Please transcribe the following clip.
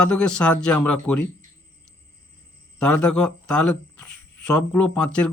উৎপাদকের সাহায্যে আমরা করি। তাহলে দেখো, তাহলে সবগুলো পাঁচের।